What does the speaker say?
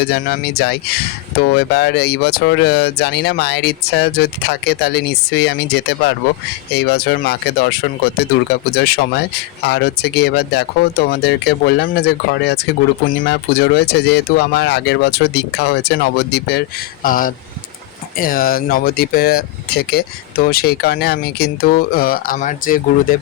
যেন আমি যাই। তো এবার এই বছর জানি না, মায়ের ইচ্ছা যদি থাকে তাহলে নিশ্চয়ই আমি যেতে পারবো এই বছর মাকে দর্শন করতে দুর্গাপূজার সময়। আর হচ্ছে কি, এবার দেখো তোমাদেরকে বললাম না যে ঘরে আজকে গুরু পূর্ণিমার পুজো রয়েছে, যেহেতু আমার আগের বছর দীক্ষা হয়েছে নবদ্বীপের থেকে, তো সেই কারণে আমি কিন্তু আমার যে গুরুদেব।